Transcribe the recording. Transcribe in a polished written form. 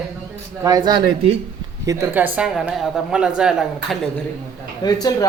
काय झालंय ती हे तर काय सांगा नाही. आता मला जायला लागेल खाल्ल्या घरी. ए, चल रे.